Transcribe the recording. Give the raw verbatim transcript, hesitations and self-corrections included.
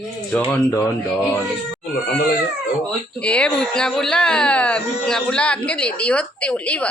ডন ডন ডন। এ ভূতনা বুলা, ভূতনা বুলা আজকে রেডি হচ্ছে। ওলি।